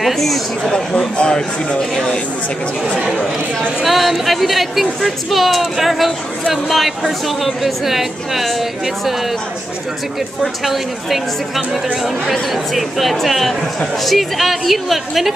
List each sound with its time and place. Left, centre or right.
0.0 s a woman's voice: centre
0.7 s speech: left
3.8 s a woman's voice: centre
10.4 s a woman's voice: centre